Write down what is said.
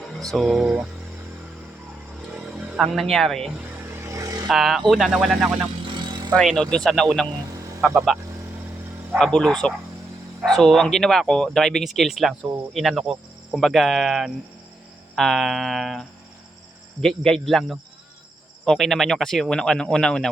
So, ang nangyari, una, nawalan ako ng preno doon sa naunang pababa, pabulusok. So, ang ginawa ko, driving skills lang. So, inano ko, kumbaga, guide lang, no? Okay naman yun kasi una-una,